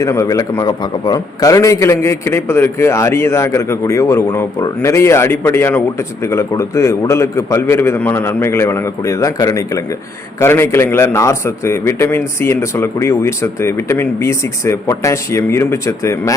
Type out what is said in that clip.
நம்ம விளக்கமாக பார்க்க போகிறோம். கருணைக்கிழங்கு கிடைப்பதற்கு அரியதாக இருக்கக்கூடிய ஒரு உணவுப் பொருள். நிறைய அடிப்படையான ஊட்டச்சத்துக்களை கொடுத்து உடலுக்கு பல்வேறு விதமான நன்மைகளை வழங்கக்கூடியது தான் கருணைக்கிழங்கு. கருணைக்கிழங்குல நார் சத்து, விட்டமின் சி என்று சொல்லக்கூடிய உயிர் சத்து, vitamin B6, potassium, இரும்பு சத்து,